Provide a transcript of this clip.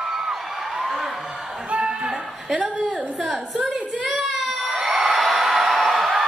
여러분 우선 소리 질러!